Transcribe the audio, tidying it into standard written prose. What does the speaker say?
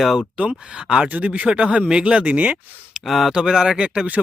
দেওয়া উত্তম। আর যদি বিষয়টা হয় মেঘলা দিনে, তবে তার আগে একটা বিষয়।